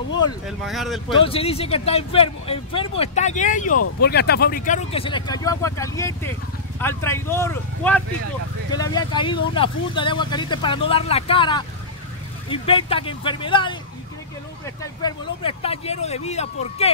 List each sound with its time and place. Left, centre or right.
0.5 s speech: centre
1.1 s speech: centre
14.8 s speech: centre